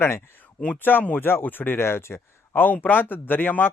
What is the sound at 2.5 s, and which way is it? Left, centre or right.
Speech, left.